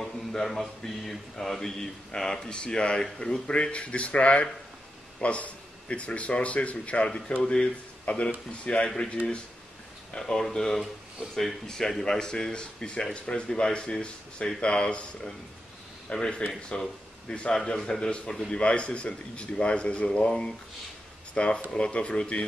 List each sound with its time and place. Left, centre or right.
0.0 s mantra: centre; by 4.5 s left
5.2 s a man's voice: left
8.6 s mantra: centre
10.1 s mantra: centre
14.4 s a man's voice: centre
16.1 s mantra: centre
16.6 s speech: centre
17.6 s mantra: centre
18.5 s a man's voice: left
20.1 s mantra: centre
21.4 s a man's voice: left